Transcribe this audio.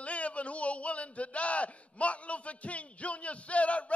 Live and who are willing to die. Martin Luther King Jr. said, I'd